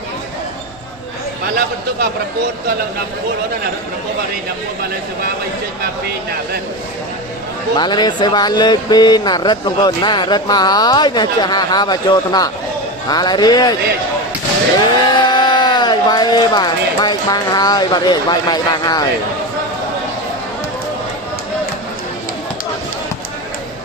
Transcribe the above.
បាទ ឡើងបន្ទុកបាទ 9 ទល់នឹង 19 បងណារិទ្ធ 9 បាទ រាជ 11 បាទ លើសេវាបីចេញមកពីណារិទ្ធ បាទ នេះសេវាលើកពីណារិទ្ធបងប្អូន ណារិទ្ធមកហើយនេះ ជាហាហាបាទ ចូលថ្នាក់បាទ ឡើយរាជ រាជវាយបាទ បែកបាំងហើយបាទ រាជវាយបែកបាំងហើយ។